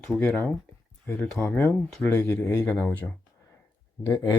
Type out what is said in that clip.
두 개랑 L을 더하면 둘레 길이 A가 나오죠. 근데